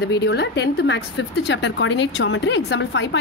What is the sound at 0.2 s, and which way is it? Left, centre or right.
A woman's voice, left.